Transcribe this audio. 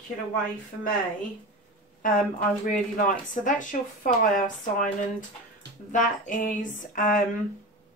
Way for me, I really like. So that's your fire sign, and that is